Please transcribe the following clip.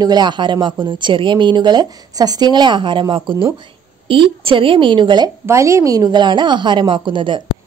ആഹാരമാക്കുന്നു. ചെറിയ മീനുകൾ സസ്യങ്ങളെ ആഹാരമാക്കുന്നു. ഈ ചെറിയ മീനുകളെ വലിയ മീനുകളാണ് ആഹാരമാക്കുന്നത്.